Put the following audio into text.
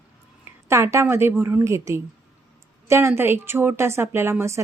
ताटामध्ये भरून घेते. त्यानंतर एक छोटासा आपल्याला मसाला.